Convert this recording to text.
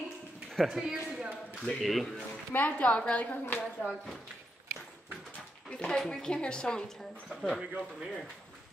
2 years ago. The E. Mad Dog, Riley calls me Mad Dog. We came here so many times. Where do we go from here?